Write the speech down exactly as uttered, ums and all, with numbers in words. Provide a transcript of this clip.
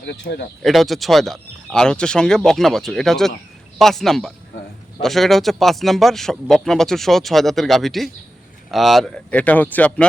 এটা ছয় দাঁত। এটা হচ্ছে ছয় দাঁত, আর হচ্ছে সঙ্গে বকনা বাছুর। এটা হচ্ছে পাঁচ নাম্বার। হ্যাঁ। দর্শক, এটা হচ্ছে পাঁচ নাম্বার, স- বকনা বাছুর সহ ছয় দাঁতের গাভীটি। আর এটা হচ্ছে আপনার।